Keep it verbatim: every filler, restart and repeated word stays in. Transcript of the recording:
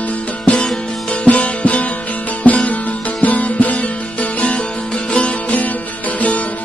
(no speech)